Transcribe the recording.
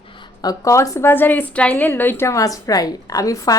কক্সবাজারের স্টাইলে লইটা মাছ ফ্রাই। আমি।